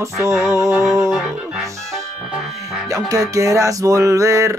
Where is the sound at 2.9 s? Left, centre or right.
Right.